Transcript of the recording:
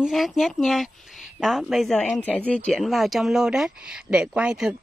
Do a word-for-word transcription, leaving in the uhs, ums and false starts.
Xác nhất nha. Đó, bây giờ em sẽ di chuyển vào trong lô đất để quay thực.